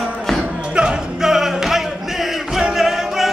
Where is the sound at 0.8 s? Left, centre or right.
Centre.